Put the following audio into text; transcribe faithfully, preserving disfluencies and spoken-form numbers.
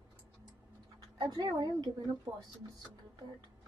Everyone is given a person single bed.